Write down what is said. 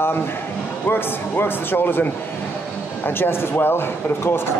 Works the shoulders and chest as well, but of course,